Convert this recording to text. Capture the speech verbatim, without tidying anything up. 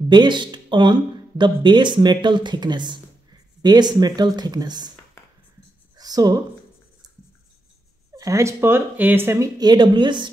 Based on the base metal thickness. Base metal thickness. So as per A S M E A W S.